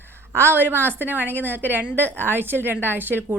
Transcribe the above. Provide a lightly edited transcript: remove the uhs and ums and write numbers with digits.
ആ ഒരു മാസത്തിന് വേണമെങ്കിൽ നിങ്ങൾക്ക് 2 ആഴ്ചയിൽ 2 ആഴ്ചയിൽ.